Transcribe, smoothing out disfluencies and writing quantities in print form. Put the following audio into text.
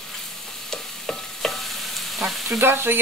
Так, сюда же